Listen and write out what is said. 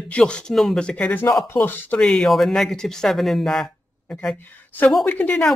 Just numbers, okay? There's not a +3 or a -7 in there, okay? So what we can do now,